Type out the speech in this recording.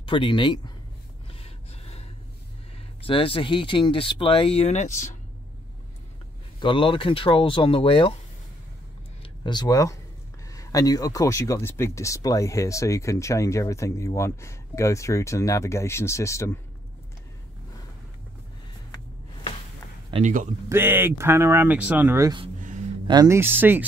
Pretty neat. So there's the heating display units. Got a lot of controls on the wheel as well. And you, of course, you've got this big display here, so you can change everything you want, go through to the navigation system. And you've got the big panoramic sunroof. And these seats